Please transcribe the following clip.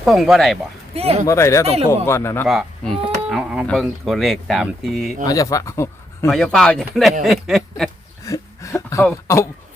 โค้งบ่ได้บ่ บ่ได้แล้วต้องโค้งก่อนนะเนาะ บ่ อืม เอาเบิ่งตัวเลขตามที่ เอาจะฟ้า เอาจะเฝ้าจังได้ เอา เอา